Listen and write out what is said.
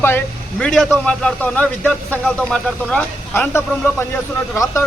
మీడియాతో మాట్లాడుతూ ఉన్నా, విద్యార్థి సంఘాలతో మాట్లాడుతున్నా, అనంతపురంలో పనిచేస్తున్నట్టు రాప్తాడు.